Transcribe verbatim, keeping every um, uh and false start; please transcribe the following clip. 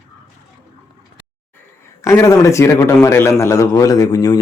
അങ്ങനെ നമ്മുടെ ചീരക്കൂട്ടന്മാരെല്ലാം നല്ലതുപോലെ ദേ കുഞ്ഞു.